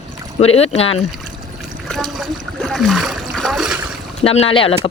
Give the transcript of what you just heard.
บ่ได้อึดงาน ดำนาแล้วแล้วก็